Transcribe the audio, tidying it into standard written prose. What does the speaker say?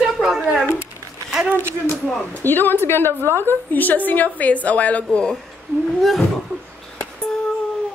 No problem. I don't want to be on the vlog. You don't want to be on the vlog? You should have seen your face a while ago. No.